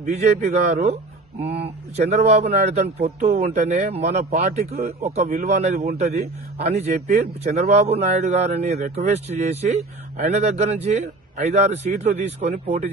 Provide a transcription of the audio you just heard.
BJP గారు చంద్రబాబు నాయుడు తన పొత్తు ఉంటేనే మన పార్టీకి ఒక విలువ అనేది ఉంటది అని చెప్పి చంద్రబాబు నాయుడు గారిని రిక్వెస్ట్ చేసి ఆయన దగ్గర నుంచి 5-6 సీట్లు తీసుకొని పోటీ.